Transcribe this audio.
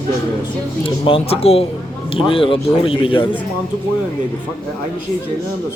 Devreye sok. Mantık o gibi, doğru gibi geldi. Dediğiniz mantık o yöndeydi. Aynı şeyi Ceylan Hanım da.